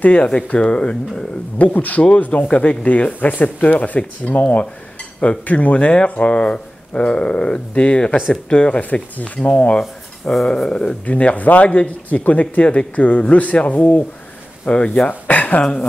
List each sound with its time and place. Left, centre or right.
0.0 s speech: left
1.6 s speech: left
10.4 s speech: centre
11.1 s speech: left
15.6 s speech: centre